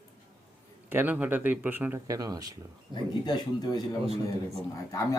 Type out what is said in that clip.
কেন হঠাৎ এই প্রশ্নটা কেন আসলো? গীতা শুনতে পেয়েছিলাম বলে এরকম। আমি।